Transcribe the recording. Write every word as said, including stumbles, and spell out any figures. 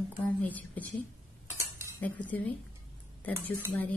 କମ୍ ହେଇଛି ପଛେ। ଦେଖୁଥିବେ, ତାର ଜୁସ୍ ବାହାରି।